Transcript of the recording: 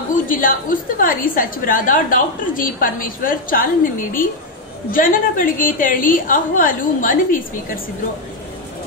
ಹಾಗೂ ಜಿಲ್ಲಾ ಉಸ್ತುವಾರಿ ಸಚಿವರಾದ ಡಾಕ್ಟರ್ ಜಿ ಪರಮೇಶ್ವರ್ ಚಾಲನೆ ನೀಡಿ ಜನರ ಬಳಿಗೆ ತೆರಳಿ ಅಹವಾಲು ಮನವಿ ಸ್ವೀಕರಿಸಿದರು.